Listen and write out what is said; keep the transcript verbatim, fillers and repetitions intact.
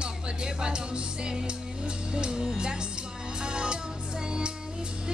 Off of there, I don't say anything. That's why I don't say anything.